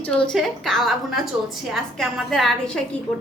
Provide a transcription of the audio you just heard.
চলছে, কালাভুনা চলছে। আজকে আমাদের আরিশা কি।